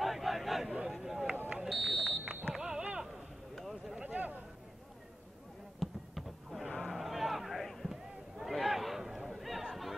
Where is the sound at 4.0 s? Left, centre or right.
Right.